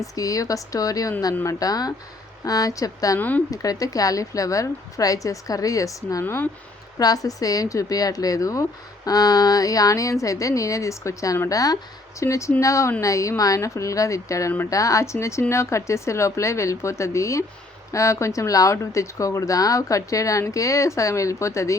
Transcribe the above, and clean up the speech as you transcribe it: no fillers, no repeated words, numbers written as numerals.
ఒక స్టోరీ ఉందన్నమాట, చెప్తాను. ఇక్కడైతే క్యాలీఫ్లవర్ ఫ్రై చేసి కర్రీ చేస్తున్నాను. ప్రాసెస్ ఏం చూపించట్లేదు. ఈ ఆనియన్స్ అయితే నేనే తీసుకొచ్చాను అనమాట. చిన్న చిన్నగా ఉన్నాయి. మా ఆయన ఫుల్గా తిట్టాడు అనమాట. ఆ చిన్న చిన్నగా కట్ చేసే లోపలే వెళ్ళిపోతుంది. కొంచెం లావుటి తెచ్చుకోకూడదా, కట్ చేయడానికే సగం వెళ్ళిపోతుంది.